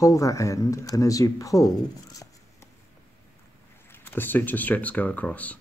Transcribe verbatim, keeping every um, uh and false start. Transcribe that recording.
Hold that end, and as you pull, the suture strips go across.